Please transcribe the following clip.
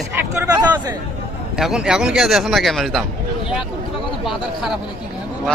এক করে ব্যথা আছে। এখন এখন কি আছে না কেমন দাম? এখন কি বাজার খারাপ হলে কি?